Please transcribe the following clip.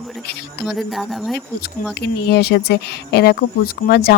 তোমাদের দাদা ভাই পুচকুমাকে নিয়ে এসেছে। এ দেখো পুচকুমার।